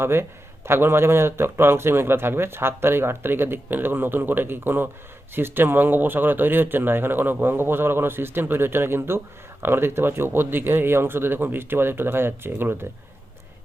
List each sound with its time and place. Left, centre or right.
0.0 s speech: right